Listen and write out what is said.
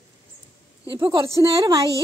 ഇപ്പൊ കുറച്ചു നേരമായി.